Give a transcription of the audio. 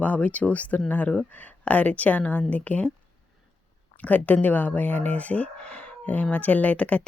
బాబాయ్ చూస్తున్నారు, అరిచాను అందుకే, కత్తుంది బాబాయ్ అనేసి. మా చెల్లి అయితే కత్తి.